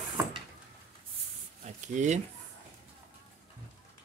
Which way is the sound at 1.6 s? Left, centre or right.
Right.